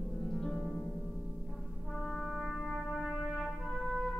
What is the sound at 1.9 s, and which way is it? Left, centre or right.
Brass instrument, centre.